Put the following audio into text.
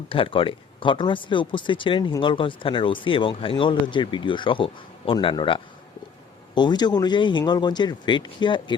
উদ্ধার করে। ঘটনাস্থলে উপস্থিত ছিলেন হিঙ্গলগঞ্জ থানার ওসি এবং হিঙ্গলগঞ্জের বিডিও সহ অন্যান্যরা। অভিযোগ অনুযায়ী হিঙ্গলগঞ্জের ভেটখিয়া।